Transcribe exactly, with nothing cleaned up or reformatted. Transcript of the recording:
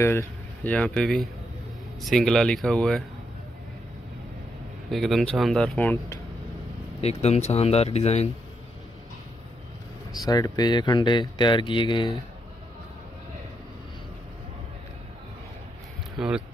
यहाँ पे भी सिंगला लिखा हुआ है, एकदम शानदार फॉन्ट, एकदम शानदार डिज़ाइन। साइड पे ये खंडे तैयार किए गए हैं और।